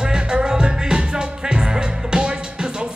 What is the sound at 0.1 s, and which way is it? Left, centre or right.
Music, right.